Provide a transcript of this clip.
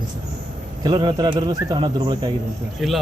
ಕೆಲವರು ಹೇಳ್ತಾರೆ ಅದರಲ್ಲೂ ಸಹಿತ ಹಣ ದುರ್ಬಳಕೆ ಆಗಿದೆ ಅಂತ. ಇಲ್ಲ.